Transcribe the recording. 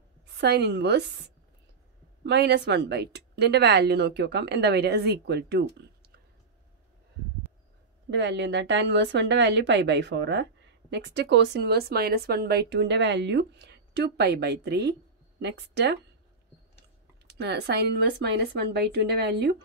Sine inverse minus one by two. ഇതിൻ്റെ value നോക്കി നോക്കാം, എന്താ വരിക? Is equal to, ഇതിൻ്റെ വാല്യൂ എന്താ? ടാൻ ഇൻവേഴ്സ് വണ്ണിൻ്റെ value pi by four. Next cos inverse minus one by ടുവിൻ്റെ value two pi by three. Next sine inverse minus one by ടുവിൻ്റെ value.